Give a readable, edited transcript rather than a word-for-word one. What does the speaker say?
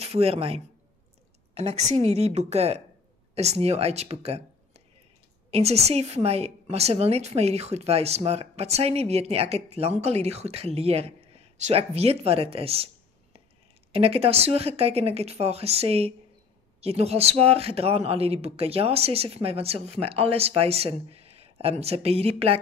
Voor my. En ek sien hierdie boeke is New Age boeke. En sy sê vir my, maar sy wil net vir my hierdie goed wys, maar wat sy nie weet nie, ek het lankal hierdie goed geleer, so ek weet wat dit is. En ek het haar so gekyk en ek het vir haar gesê, jy het nogal swaar gedra aan al hierdie boeke. Ja, sê sy vir my, want sy wil vir my alles wys en sy het by hierdie plek.